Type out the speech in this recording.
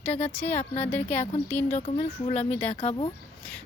একটা গাছে আপনাদেরকে এখন তিন রকমের ফুল আমি দেখাবো।